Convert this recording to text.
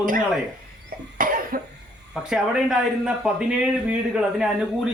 കൊന്നുകളയുക. പക്ഷെ അവിടെ ഉണ്ടായിരുന്ന 17 വീടുകൾ അതിനെ.